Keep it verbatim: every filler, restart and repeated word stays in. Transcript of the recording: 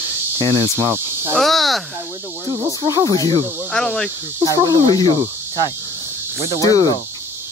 Hand in his mouth. Ah! Ty, where'd the worm go? Dude, what's wrong with you? I don't like you. What's wrong with you? Ty, where'd the worm Dude. go?